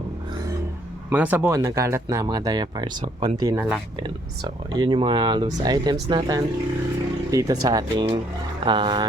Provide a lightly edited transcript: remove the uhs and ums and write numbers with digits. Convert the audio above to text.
Mga sabon, nagkalat na, mga diaper. So, konti na lang din. So, yun yung mga loose items natin dito sa ating